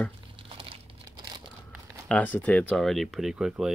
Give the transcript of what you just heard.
Acetates already pretty quickly.